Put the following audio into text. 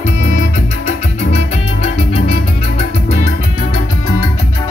(no speech)